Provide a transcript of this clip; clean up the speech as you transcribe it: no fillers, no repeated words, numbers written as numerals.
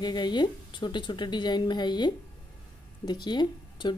लगेगा। ये छोटे छोटे डिजाइन में है ये, देखिए।